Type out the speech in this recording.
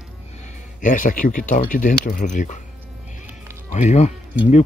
Essa aqui é o que tava aqui dentro, Rodrigo. Aí, ó. Meu.